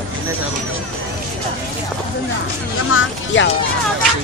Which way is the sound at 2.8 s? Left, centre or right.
Left.